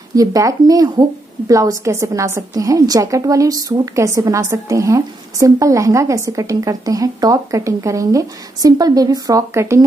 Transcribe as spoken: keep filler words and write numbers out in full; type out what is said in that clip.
ये बैक में hook blouse कैसे बना सकते हैं, जैकेट वाली सूट कैसे बना सकते हैं, सिंपल लहंगा कैसे कटिंग करते हैं, टॉप कटिंग करेंगे, simple baby frock cutting.